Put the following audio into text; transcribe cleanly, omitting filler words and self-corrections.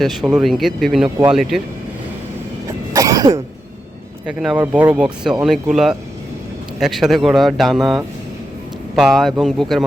16 ringgit, বিভিন্ন কোয়ালিটির। এখানে আবার বড় বক্সে অনেকগুলা একসাথে করা ডানা, পা এবং বুকের।